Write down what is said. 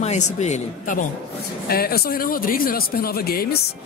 Mais sobre ele. Tá bom. Eu sou o Renan Rodrigues, né, da Supernova Games.